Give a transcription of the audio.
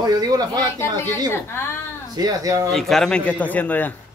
No, yo digo la Fátima, así dijo. Ah. Sí, así. ¿Y Carmen qué está haciendo allá?